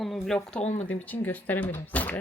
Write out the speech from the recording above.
Onu vlogta olmadığım için gösteremedim size.